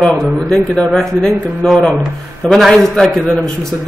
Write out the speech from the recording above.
أخضر، وال link ده رايح ل link منور أخضر. طب أنا عايز اتاكد، أنا مش مصدق.